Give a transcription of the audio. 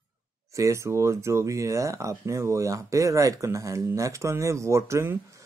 Face wash जो भी है आपने वो यहाँ पे राइट करना है। नेक्स्ट वन है वाटरिंग।